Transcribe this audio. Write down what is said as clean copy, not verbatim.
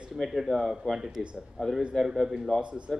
Estimated quantity, sir. Otherwise, there would have been losses, sir.